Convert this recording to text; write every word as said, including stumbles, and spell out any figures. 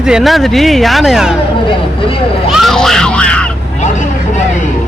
இது என்னதுடி, யானையா?